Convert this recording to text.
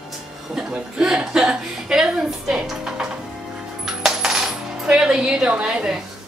Oh my goodness. It doesn't stick. Clearly you don't either.